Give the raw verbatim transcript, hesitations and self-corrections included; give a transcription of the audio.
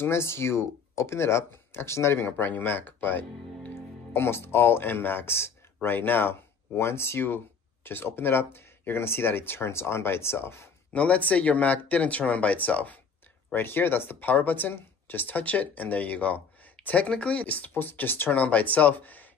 Soon as you open it up, actually not even a brand new Mac, but almost all M Macs right now, once you just open it up, you're gonna see that it turns on by itself. Now let's say your Mac didn't turn on by itself. Right here, that's the power button. Just touch it and there you go. Technically, it's supposed to just turn on by itself.